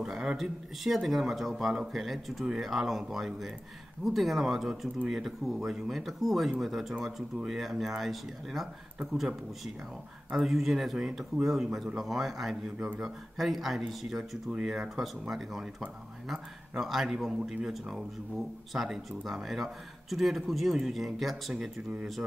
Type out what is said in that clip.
တာအဲ့တော့ဒီရှေ့ကသင်ခန်းစာမှာကျွန်တော်ဘာလုပ်ခဲ့လဲ tutorial အားလုံးကိုသွားယူခဲ့။အခုသင်ခန်းစာမှာကျွန်တော် tutorial တစ်ခုကိုပဲယူမယ်တစ်ခုကိုပဲယူမယ်ဆိုတော့ကျွန်တော်က tutorial အများကြီးရှိရတယ်နော်တစ်ခုထက်ပိုရှိတာပေါ့။အဲ့တော့ယူချင်တယ်ဆိုရင်တစ်ခုတည်းကိုယူမယ်ဆို၎င်းရဲ့ ID ကိုပြောပြီးတော့အဲ့ဒီ ID ရှိတော့ tutorial ထွက်ဆိုမှဒီကောင်လေးထွက်လာပါတယ်နော်အဲ့တော့ ID ပေါ်မူတည်ပြီးတော့ကျွန်တော်ယူဖို့စတင်ကြိုးစားမယ်။အဲ့တော့ tutorial တစ်ခုချင်းကိုယူခြင်း get single tutorial ဆို